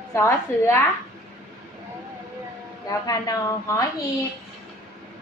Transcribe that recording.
สอเสือ ดาวคะนองหอหีบ